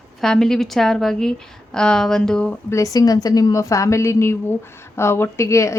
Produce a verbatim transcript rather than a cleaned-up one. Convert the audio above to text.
Family ವಿಚಾರವಾಗಿ ಒಂದು blessing ಅನ್ಸ ನಿಮ್ಮ ಫ್ಯಾಮಿಲಿ ನೀವು ಒಟ್ಟಿಗೆ.